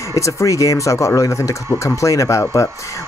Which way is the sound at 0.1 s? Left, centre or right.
Left.